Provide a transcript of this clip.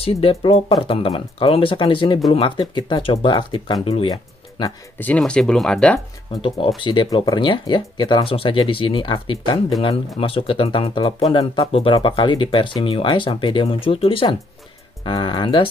Developer, teman-teman. Kalau misalkan di sini belum aktif, kita coba aktifkan dulu ya. Nah, di sini masih belum ada untuk opsi developernya ya. Kita langsung saja di sini aktifkan dengan masuk ke tentang telepon dan tap beberapa kali di versi MIUI sampai dia muncul tulisan. Nah, Anda